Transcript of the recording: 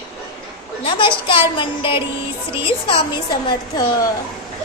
नमस्कार मंडळी, श्री स्वामी समर्थ.